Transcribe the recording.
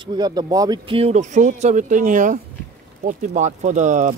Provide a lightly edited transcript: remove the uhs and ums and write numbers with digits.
We got the barbecue, the fruits, everything here. 40 baht for the